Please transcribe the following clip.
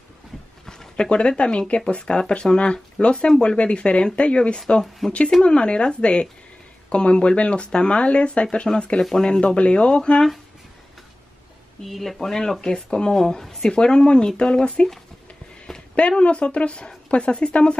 Recuerden también que pues cada persona los envuelve diferente. Yo he visto muchísimas maneras de cómo envuelven los tamales. Hay personas que le ponen doble hoja y le ponen lo que es como si fuera un moñito o algo así. Pero nosotros pues así estamos.